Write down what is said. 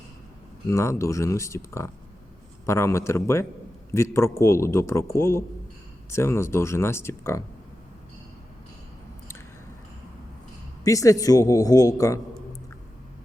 На довжину стібка. Параметр B від проколу до проколу — це у нас довжина стібка. Після цього голка.